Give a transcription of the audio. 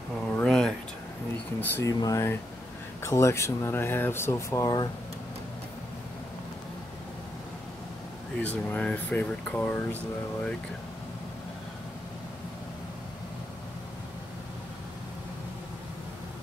Alright, you can see my collection that I have so far. These are my favorite cars that I like.